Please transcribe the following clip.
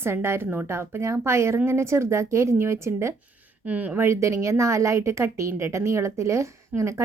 ഉണ്ടായിരുന്നു കേട്ടോ. അപ്പോൾ ഞാൻ പയറിങ്ങനെ ചെറുതാക്കി അരിഞ്ഞ് വെച്ചിട്ടുണ്ട്. വഴുതനങ്ങ നാലായിട്ട് കട്ട് ചെയ്യുന്നുണ്ട് കേട്ടോ, നീളത്തിൽ ഇങ്ങനെ.